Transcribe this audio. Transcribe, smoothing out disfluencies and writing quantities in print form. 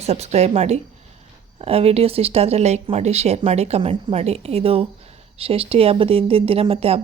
Subscribe ಮಾಡಿ. Videos ಇಷ್ಟ ಆದರೆ ಲೈಕ್ ಮಾಡಿ, ಶೇರ್ ಮಾಡಿ, ಕಮೆಂಟ್ ಮಾಡಿ. ಇದು ಷಷ್ಠಿ ಹಬ್ಬದ ಹಿಂದಿನ ದಿನ ಮತ್ತು.